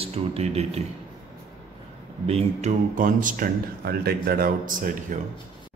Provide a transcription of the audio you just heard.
2t dt. Being 2 constant, I'll take that outside here.